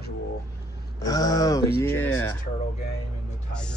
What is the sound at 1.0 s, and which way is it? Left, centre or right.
Speech, centre.